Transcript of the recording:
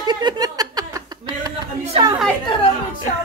Meron na kami Shanghai to Rome.